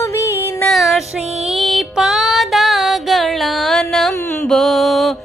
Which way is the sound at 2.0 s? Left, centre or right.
Centre.